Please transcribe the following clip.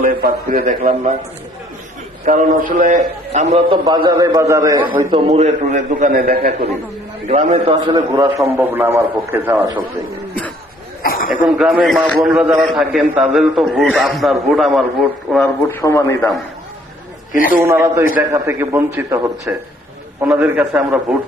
প্রার্থীরে দেখলাম না, কারণ আসলে আমরা তো বাজারে বাজারে হয়তো মুড়ে টুরে দোকানে দেখা করি, গ্রামে তো আসলে ঘোরা সম্ভব না আমার পক্ষে যাওয়া সব জায়গায়। এখন গ্রামে মা বোনরা যারা থাকেন তাদের তো ভোট, আপনার ভোট আমার ভোট ওনার ভোট সমানই দাম, কিন্তু ওনারা তো এই দেখা থেকে বঞ্চিত হচ্ছে। ওনাদের কাছে আমরা ভোট।